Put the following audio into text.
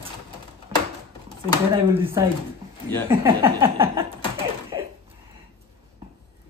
So then I will decide. Yeah.